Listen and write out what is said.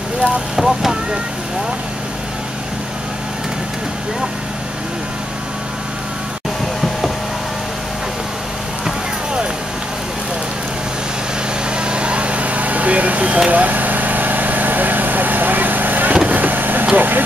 Näher am Stoff ansetzen, ja? Ist nicht schwer. Probieren Sie mal an. Da kann ich noch was zeigen. So.